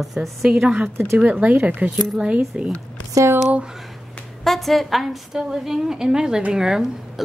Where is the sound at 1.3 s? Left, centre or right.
Right.